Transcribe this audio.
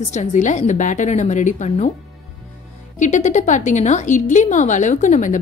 கன்சிஸ்டன்சியில் இந்த பேட்டரை நம்ம ரெடி பண்ணோம். கிட்டத்தட்ட பார்த்தீங்கன்னா இட்லி மாவு அளவுக்கு நம்ம இந்த